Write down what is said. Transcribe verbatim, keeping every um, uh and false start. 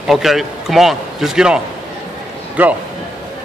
Okay, come on. Just get on. Go.